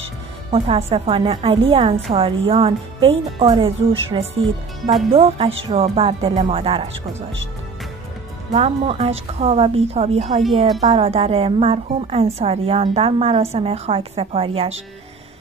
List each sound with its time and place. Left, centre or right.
0.5 s a woman's voice: right
8.5 s a woman's voice: right